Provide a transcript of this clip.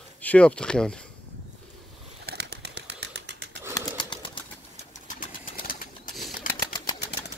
Şey yaptık yani.